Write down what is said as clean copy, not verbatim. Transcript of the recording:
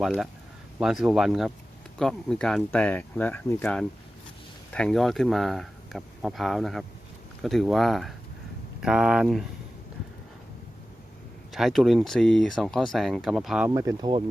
วันละ วัน10 กว่าวันครับ ก็มีการแตกและมีการ แทงยอดขึ้นมากับมะพร้าวนะครับ ก็ถือว่าการ ใช้จุลินทรีย์สังเคราะห์แสงกับมะพร้าวไม่เป็นโทษ